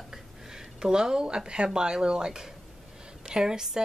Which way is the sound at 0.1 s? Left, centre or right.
Centre.